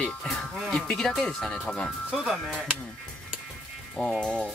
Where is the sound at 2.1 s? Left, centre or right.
Centre.